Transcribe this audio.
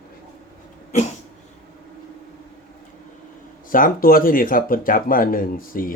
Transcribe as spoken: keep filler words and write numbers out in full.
สามตัวที่นี่ครับเพิ่นจับมาหนึ่งสี่